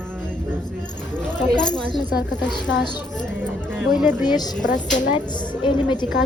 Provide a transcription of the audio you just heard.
Bakar mısınız arkadaşlar? Böyle bir bracelet 50 metikal.